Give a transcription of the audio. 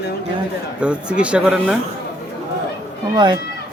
তো চিকিৎসা করেন না? ভাই।